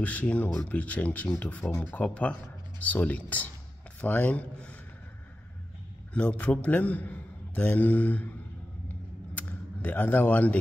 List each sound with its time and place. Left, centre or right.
0.0 s a man's voice: centre
6.1 s a man's voice: centre
9.3 s a sound: centre